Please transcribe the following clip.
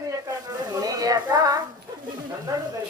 నీ యొక్క. నన్ను.